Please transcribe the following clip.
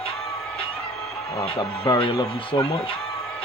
Oh, that barrier loves you so much.